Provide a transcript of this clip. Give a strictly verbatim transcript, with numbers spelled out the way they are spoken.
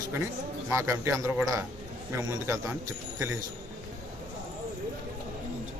చేసుకుని మా కమిటీ అందరూ కూడా మేము ముందుకెళ్తామని చెప్ తెలియజేసుకుంటాం.